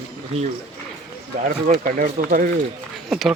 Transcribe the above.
ಗಾಡಿಗಳು ಕಂಡು ಹಿಡ್ತಾರೆ.